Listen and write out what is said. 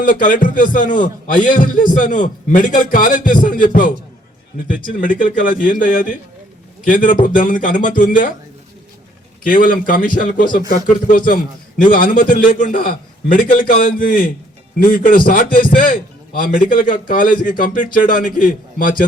Collector తెస్తాను, IAS తెస్తాను, medical college తెస్తానని చెప్పావు. నువ్వు తెచ్చిన మెడికల్ కాలేజ్ ఏందయ్యా అది? కేంద్ర ప్రభుత్వానికి అనుమతి ఉందా? కేవలం కమిషన్ల కోసం, కకృతి కోసం నువ్వు అనుమతులు లేకుండా మెడికల్ కాలేజీని నువ్వు ఇక్కడ స్టార్ట్ చేస్తే ఆ మెడికల్ కాలేజీకి కంప్లీట్ చేయడానికి మా.